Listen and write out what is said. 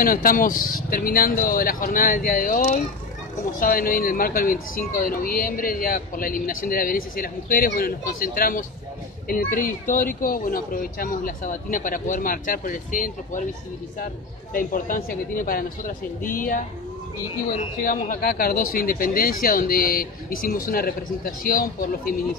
Bueno, estamos terminando la jornada del día de hoy. Como saben, hoy en el marco del 25 de noviembre, día por la eliminación de la violencia hacia las mujeres, bueno, nos concentramos en el predio histórico, bueno, aprovechamos la sabatina para poder marchar por el centro, poder visibilizar la importancia que tiene para nosotras el día. Y bueno, llegamos acá a Cardoso Independencia, donde hicimos una representación por los feminicidios.